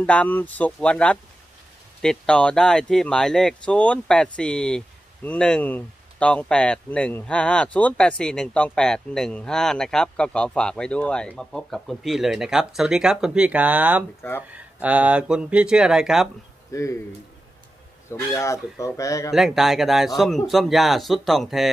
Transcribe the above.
ดำสุวรรณรัตน์ ติดต่อได้ที่หมายเลข 084 1ตอง8 155 084 1ตอง8 15 นะครับ ก็ขอฝากไว้ด้วย มาพบกับคุณพี่เลยนะครับ สวัสดีครับคุณพี่ครับ ครับ คุณพี่ชื่ออะไรครับ ชื่อ สมยาสุดทองแท้ครับ แร่งตายกระไดส้มยาสุดทองแท้